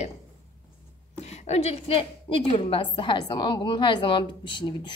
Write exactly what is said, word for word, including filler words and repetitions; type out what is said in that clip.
Öncelikle ne diyorum ben size her zaman? Bunun her zaman bitmişini bir düşünün.